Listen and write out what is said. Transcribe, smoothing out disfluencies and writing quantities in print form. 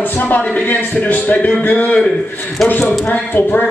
Somebody begins to just, they do good and they're so thankful for